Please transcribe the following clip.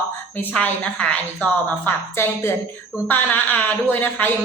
ไม่ใช่นะคะ อันนี้ก็มาฝากแจ้งเตือนลุงป้าน้าอาด้วยนะคะยัง